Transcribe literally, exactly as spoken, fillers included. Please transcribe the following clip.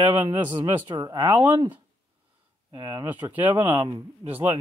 Kevin, this is Mister Allen. And Mister Kevin, I'm just letting